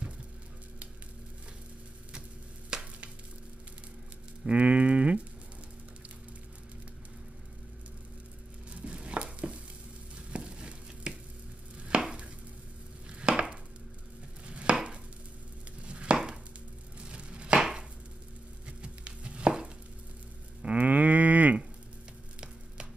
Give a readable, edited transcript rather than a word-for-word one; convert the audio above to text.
Mm-hmm.